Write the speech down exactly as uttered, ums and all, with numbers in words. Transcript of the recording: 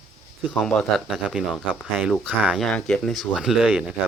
คือของบอทัดนะครับพี่น้องครับให้ลูกค้าย่างเก็บในสวนเลยนะครับ